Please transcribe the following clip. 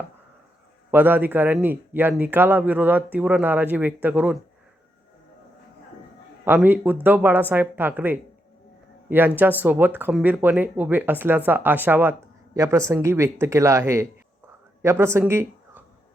पदाधिकाऱ्यांनी या निकालाविरोधात तीव्र नाराजी व्यक्त करून आम्ही उद्धव बाळासाहेब ठाकरे यांच्यासोबत खंबीरपणे उभे असल्याचा आशावाद याप्रसंगी व्यक्त केला आहे. याप्रसंगी.